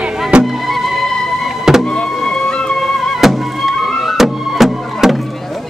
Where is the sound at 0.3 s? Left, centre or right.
Right.